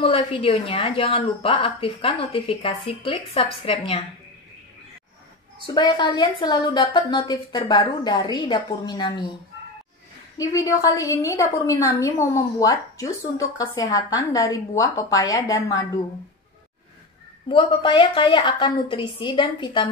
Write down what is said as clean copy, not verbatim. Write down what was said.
Mulai videonya, jangan lupa aktifkan notifikasi, klik subscribe-nya supaya kalian selalu dapat notif terbaru dari Dapur Minami. Di video kali ini Dapur Minami mau membuat jus untuk kesehatan dari buah pepaya dan madu. Buah pepaya kaya akan nutrisi dan vitamin.